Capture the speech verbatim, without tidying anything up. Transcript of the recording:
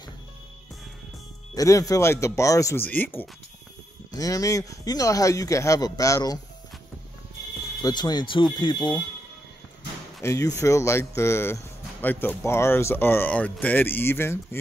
It didn't feel like the bars was equal. You know what I mean? You know how you can have a battle between two people and you feel like the like the bars are, are dead even? You